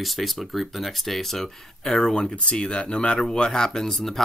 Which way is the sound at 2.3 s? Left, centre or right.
Left.